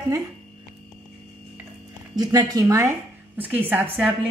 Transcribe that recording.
आपने जितना कीमा है उसके हिसाब से आप लें।